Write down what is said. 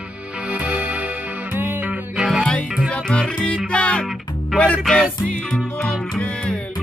Delgada y chaparrita, cuerpecito.